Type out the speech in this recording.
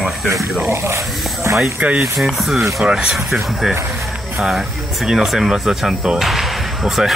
もらってるんですけど、毎回点数取られちゃってるんで、はい、次の選抜はちゃんと抑え。